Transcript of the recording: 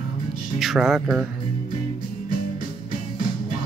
Tracker.